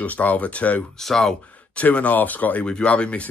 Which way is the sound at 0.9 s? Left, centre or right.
Centre.